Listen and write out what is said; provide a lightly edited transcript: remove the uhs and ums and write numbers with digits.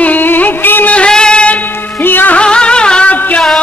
मुमकिन है यहाँ क्या।